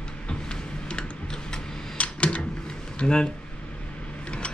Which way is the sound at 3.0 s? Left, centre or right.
Left.